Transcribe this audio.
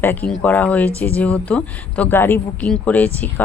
Packing করা হয়েছে যেহেতু, তো গাড়ি বুকিং করেছি।